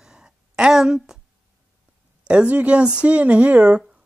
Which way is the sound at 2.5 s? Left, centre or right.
Right.